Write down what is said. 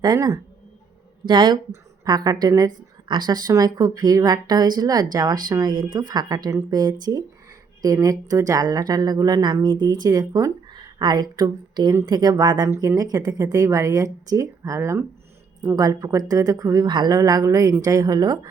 তাই না? যাই হোক, ফাঁকা ট্রেনের আসার সময় খুব ভিড় ভাট্টা হয়েছিল, আর যাওয়ার সময় কিন্তু ফাঁকা ট্রেন পেয়েছি। ট্রেনের তো জানলা টাল্লাগুলো নামিয়ে দিয়েছি দেখুন। আর একটু ট্রেন থেকে বাদাম কিনে খেতে খেতেই বাড়ি যাচ্ছি। ভাবলাম গল্প করতে করতে খুবই ভালো লাগলো, এনজয় হলো।